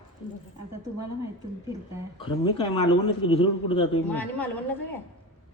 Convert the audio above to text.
आता तुम्हाला माहित, तुम्ही फिरताय. खरं मी काय मालवणच की दुसरीकडे कुठे जातोय मी? मग आणि मालवणला जाऊया.